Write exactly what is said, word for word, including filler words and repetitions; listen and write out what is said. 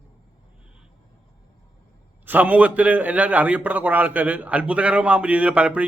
സമൂഹത്തിൽ എല്ലാവരും അറിയപ്പെടുന്ന കുറേ ആൾക്കാർ അത്ഭുതകരമായ രീതിയിൽ പലപ്പോഴും.